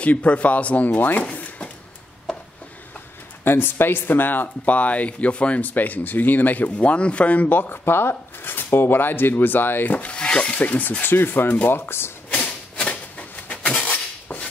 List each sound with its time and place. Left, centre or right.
0.0 s speech: left
3.4 s speech: left
6.8 s speech: left
7.4 s speech: left
9.9 s rub: left
11.4 s speech: left
11.7 s speech: left
12.3 s a sound: left